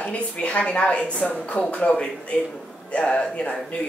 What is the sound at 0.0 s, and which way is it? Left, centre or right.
Speech, left.